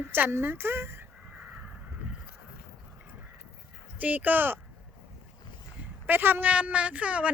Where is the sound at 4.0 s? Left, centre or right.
Right.